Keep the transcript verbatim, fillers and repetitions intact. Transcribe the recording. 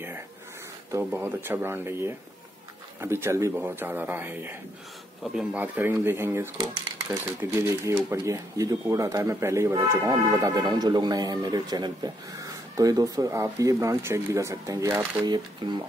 है। तो बहुत अच्छा ब्रांड है ये, अभी चल भी बहुत ज़्यादा रहा है ये। तो अभी हम बात करेंगे, देखेंगे इसको कैसे होती है। देखिए ऊपर ये ये जो कोड आता है मैं पहले ही बता चुका हूँ, अभी बता दे रहा हूँ जो लोग नए हैं मेरे चैनल पे। तो ये दोस्तों आप ये ब्रांड चेक भी कर सकते हैं कि आपको ये।